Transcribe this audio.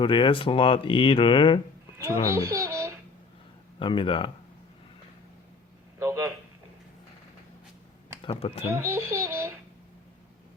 에 슬롯 2를 추가합니다. 합니다. 녹음. Top 버튼. 6 12.